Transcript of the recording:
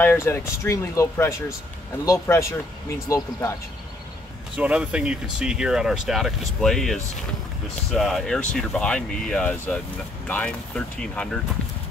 Tires at extremely low pressures, and low pressure means low compaction. So another thing you can see here at our static display is this air seeder behind me is a 9 1300.